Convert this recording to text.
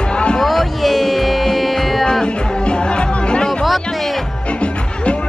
Oh, yeah. Los botes.